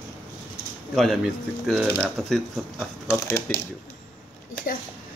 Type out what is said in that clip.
ก็จะมีสติกเกอร์นะก็เทปติดอยู่